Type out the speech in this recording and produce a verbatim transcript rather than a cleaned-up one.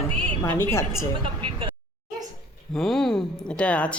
বানি খাচ্ছে। হুম, এটা আছে।